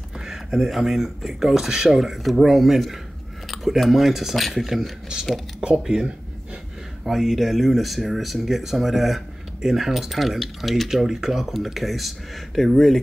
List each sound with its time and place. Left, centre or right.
0.2 s speech: centre
5.6 s speech: centre
7.1 s speech: centre